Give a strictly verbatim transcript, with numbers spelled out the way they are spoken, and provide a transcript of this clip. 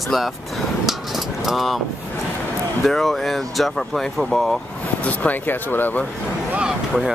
Left. Um, Daryl and Jeff are playing football, just playing catch or whatever. With him.